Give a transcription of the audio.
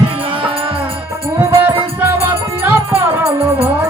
कुबरी सवतिया परल।